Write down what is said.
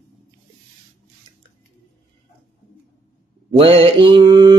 وإن.